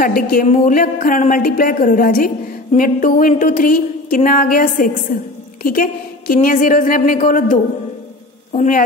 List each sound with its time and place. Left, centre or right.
0.0 s speech: left
8.5 s speech: left